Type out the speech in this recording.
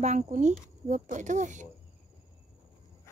Bangku ni, reput terus.